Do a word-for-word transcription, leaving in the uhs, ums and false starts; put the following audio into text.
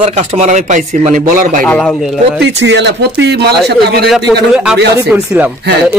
Customer আমি পাইছি, মানে বলার বাইরে। আলহামদুলিল্লাহ। প্রতি সিরিয়ালে প্রতি মালের সাথে আমার প্রথমে আপনারই করেছিলাম। হ্যাঁ।